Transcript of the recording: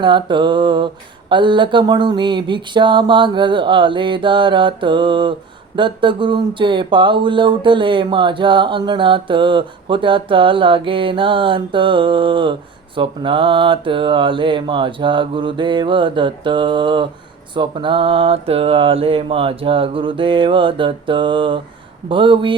अल्लक म्हणून भिक्षा माग आले दारात. दत्तगुरूंचे पाऊल उठले माझ्या अंगणात, होत्याचा लागे अंत. स्वप्नात आले माझ्या गुरुदेव दत्त, स्वप्नात आले माझ्या गुरुदेव दत्त. भवी.